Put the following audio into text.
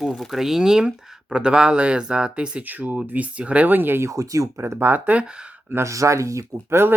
В Україні продавали за 1200 гривень. Я її хотів придбати. На жаль, її купили.